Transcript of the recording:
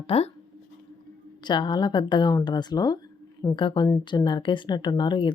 చాలా పెద్దగా ఉంటుంది అసలు. ఇంకా కొంచెం నరికేసినట్టున్నారు.